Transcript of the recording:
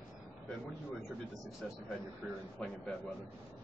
Ben, what do you attribute the success you've had in your career in playing in bad weather?